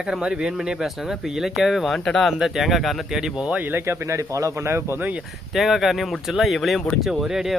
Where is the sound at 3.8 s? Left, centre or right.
Right.